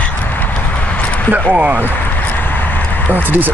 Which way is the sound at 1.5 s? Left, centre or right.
Right.